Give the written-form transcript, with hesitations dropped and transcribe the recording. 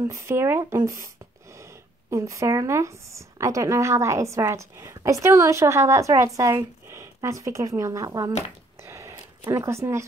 Inferimus. I don't know how that is read. I'm still not sure how that's read, so you have to forgive me on that one. And of course in this